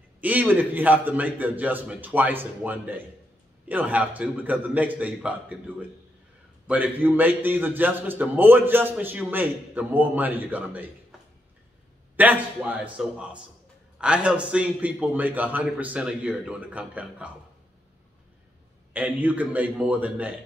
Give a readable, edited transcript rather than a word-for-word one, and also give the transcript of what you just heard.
Even if you have to make the adjustment twice in one day. You don't have to, because the next day you probably can do it. But if you make these adjustments, the more adjustments you make, the more money you're going to make. That's why it's so awesome. I have seen people make 100% a year doing the compound collar. And you can make more than that.